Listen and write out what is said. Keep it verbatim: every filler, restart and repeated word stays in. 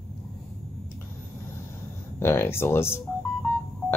All right, so let's.